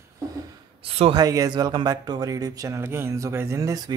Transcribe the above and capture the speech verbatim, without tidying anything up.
So hi guys, welcome back to our YouTube channel again. So guys, in this video